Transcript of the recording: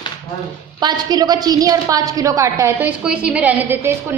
5 kilo का चीनी और 5 किलो का आटा है, तो इसको इसी में रहने देते हैं, इसको।